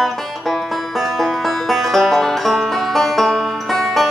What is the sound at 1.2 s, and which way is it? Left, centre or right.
Music, centre.